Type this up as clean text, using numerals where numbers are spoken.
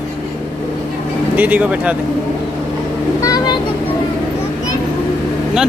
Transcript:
दीदी को बैठा दे ना।